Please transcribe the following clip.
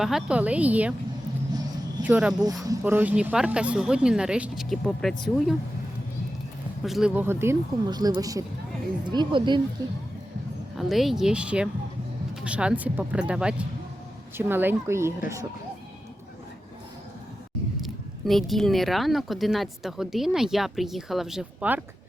Багато, але є. Вчора був порожній парк, а сьогодні нарешті попрацюю. Можливо, годинку, можливо, ще 2 годинки, але є ще шанси попродавати чималенько іграшок. Недільний ранок, 11 година, я приїхала вже в парк.